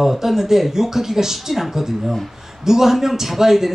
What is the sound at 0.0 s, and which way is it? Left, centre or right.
Speech, centre.